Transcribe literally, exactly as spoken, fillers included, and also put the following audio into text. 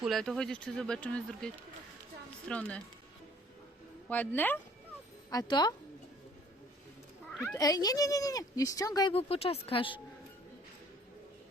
Ogóle to chodź, jeszcze zobaczymy z drugiej strony. Ładne? A to? Ej, nie, nie, nie, nie, nie. Nie ściągaj, bo poczaskasz.